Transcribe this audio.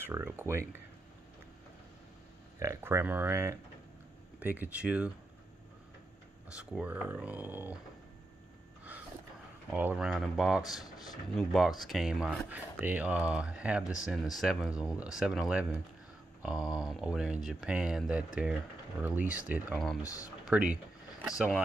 Real quick. Got Cramorant, Pikachu, a squirrel, all around the box. New box came out. They have this in the 7-Eleven over there in Japan that they released it. It's pretty selling.